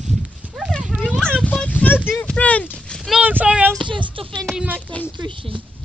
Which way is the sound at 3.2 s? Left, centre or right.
Right.